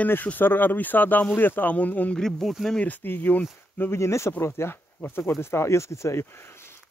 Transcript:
Mēnešus ar visādām lietām un grib būt nemirstīgi, un nu, viņi nesaprot, ja, var sakot, es tā ieskicēju.